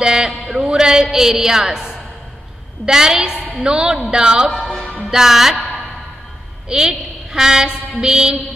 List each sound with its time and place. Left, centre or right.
0.0 s speech: centre
3.3 s a woman's voice: left
3.6 s speech: centre
6.7 s a woman's voice: centre